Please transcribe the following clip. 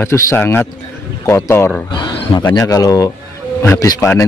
Itu sangat kotor. Makanya kalau habis panen.